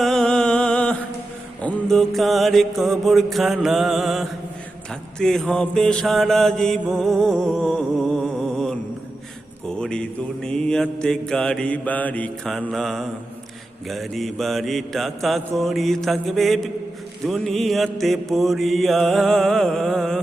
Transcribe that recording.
অন্ধকার কবরখানা, থাকতে হবে সারা জীবন। করি দুনিয়াতে গাড়ি বাড়ি খানা, গাড়ি বাড়ি টাকা করি থাকবে দুনিয়াতে পড়িয়া।